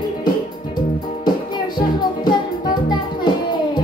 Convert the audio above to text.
There's something so pleasant about that place.